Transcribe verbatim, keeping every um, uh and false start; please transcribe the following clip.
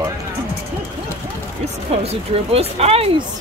You're supposed to dribble. It's ice.